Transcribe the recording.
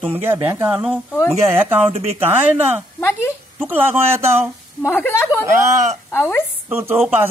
तुमगे बँका न्हू मुगे एकावंट बी कांय ना. मागीर तुका लागो येता हांव. म्हाका लागोन? आवयस. तूं चोवपा.